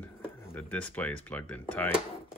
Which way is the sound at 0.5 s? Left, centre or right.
Centre.